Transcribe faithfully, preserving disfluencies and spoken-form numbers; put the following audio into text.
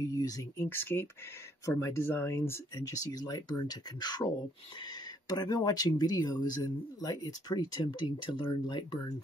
Using Inkscape for my designs and just use Lightburn to control. But I've been watching videos and light, it's pretty tempting to learn Lightburn.